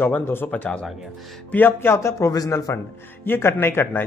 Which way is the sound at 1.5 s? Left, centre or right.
Left.